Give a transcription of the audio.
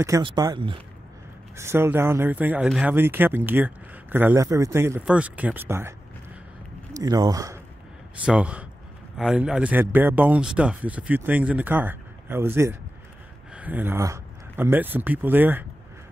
The camp spot and settled down and everything. I didn't have any camping gear because I left everything at the first camp spot, you know. So I just had bare bones stuff, just a few things in the car. That was it. And I met some people there.